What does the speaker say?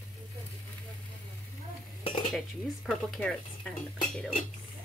Veggies, purple carrots and potatoes.